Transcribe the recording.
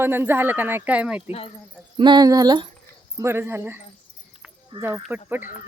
झालं का नाही काय माहिती. नाही झालं, बरं झालं. जाऊ पटपट.